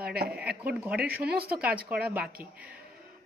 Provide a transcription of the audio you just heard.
আর এখন ঘরের সমস্ত কাজ করা বাকি।